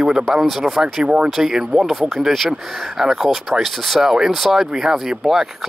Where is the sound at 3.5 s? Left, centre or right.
Centre.